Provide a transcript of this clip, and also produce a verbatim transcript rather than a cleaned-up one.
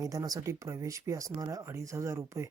मैदानासाठी प्रवेश फी असणार आहे अडीच हजार रुपये.